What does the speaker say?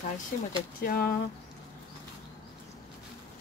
잘 심어졌죠?